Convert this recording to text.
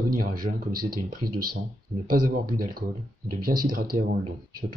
Venir à jeun comme si c'était une prise de sang, de ne pas avoir bu d'alcool, et de bien s'hydrater avant le don. Surtout.